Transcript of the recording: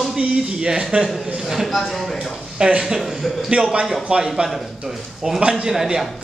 第一题耶。班都没有。哎，六班有快一半的人对，我们班进来两个。